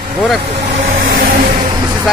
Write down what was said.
Gorakhpur.